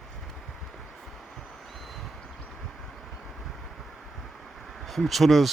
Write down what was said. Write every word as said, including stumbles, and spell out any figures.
홍천에서.